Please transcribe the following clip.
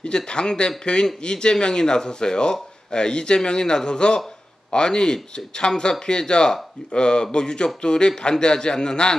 이제 당대표인 이재명이 나서서요. 이재명이 나서서 아니 참사 피해자 뭐 유족들이 반대하지 않는 한.